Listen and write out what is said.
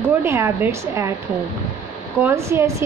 Good habits at home. कौन सी ऐसी